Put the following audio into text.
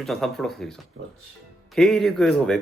7.3 플러스 1점. 그렇지. K리그에서.